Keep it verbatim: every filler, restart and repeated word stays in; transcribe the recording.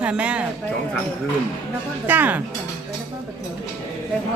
ค่ะแม่ สองสามคืน จ้า ไปนครปฐมไป